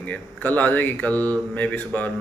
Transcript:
कल आ जाएगी, कल मैं भी सुबह।